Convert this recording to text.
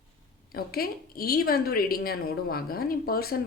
Okay, ಈ ಒಂದು ರೀಡಿಂಗ್ನ ನೋಡುವಾಗ ನಿಮ್ಮ ಪರ್ಸನ್.